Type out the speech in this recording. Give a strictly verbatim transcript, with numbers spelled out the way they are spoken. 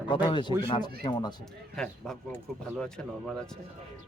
কথা হয়েছে কিনা, আজকে কেমন আছে? হ্যাঁ, খুব ভালো আছে, নর্মাল আছে।